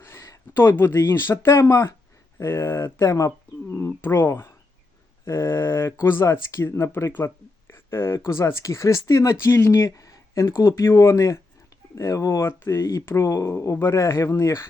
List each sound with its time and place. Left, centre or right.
0.0 s speech: left
3.7 s speech: left